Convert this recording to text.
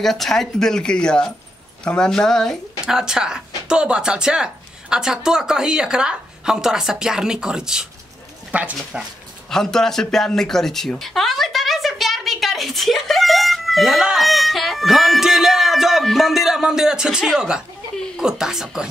छाटि देलकै या हमरा नहीं। अच्छा तो बचल छै। अच्छा तो कही एकरा हम तोरा से प्यार नहीं करै छी। 5 लता हम तोरा से प्यार नहीं करै छियो। हम तोरा से प्यार नहीं करै छियो। भेला घंटी ले जो मंदिर मंदिर छिछियोगा कुत्ता सब कहीं।